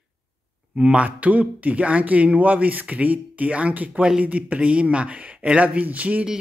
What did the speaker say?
Ma tutti, anche i nuovi iscritti, anche quelli di prima, è la vigilia.